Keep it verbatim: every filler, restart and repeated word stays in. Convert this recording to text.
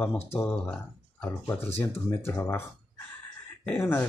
Vamos todos a, a los cuatrocientos metros abajo. Es una de